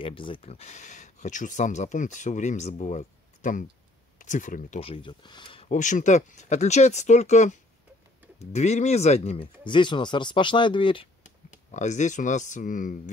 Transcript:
Обязательно. Хочу сам запомнить, все время забываю. Там цифрами тоже идет. В общем-то, отличается только дверьми задними. Здесь у нас распашная дверь, а здесь у нас